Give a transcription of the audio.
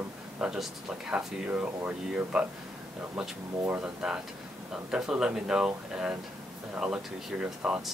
not just like half a year or a year, but much more than that. Definitely let me know, and I'd like to hear your thoughts.